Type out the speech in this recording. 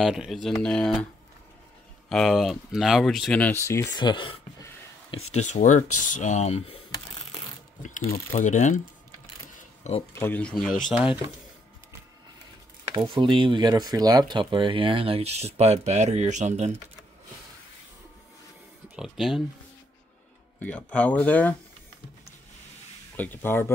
Is in there. Now we're just gonna see if this works. I'm gonna plug it in. Oh, plug it in from the other side. Hopefully we get a free laptop right here, and I can just buy a battery or something. Plugged in. We got power there. Click the power button.